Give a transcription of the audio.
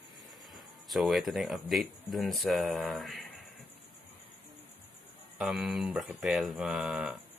So, ito na yung update dun sa Brachypelma.